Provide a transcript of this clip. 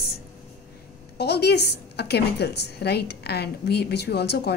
All these are chemicals, right? And which we also call